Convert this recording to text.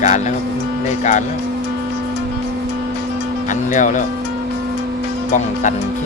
การแล้วครับผมได้การแล้ว อันแล้วแล้ว บ้องตันเค